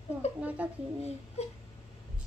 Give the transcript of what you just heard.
โอ้น่าจะคลิปนี้